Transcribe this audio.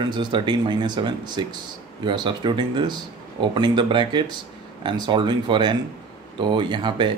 Difference is 13 minus 7, 6. You are substituting this, opening the brackets and solving for n. तो यहाँ पे।